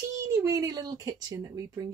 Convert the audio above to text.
Teeny weeny little kitchen that we bring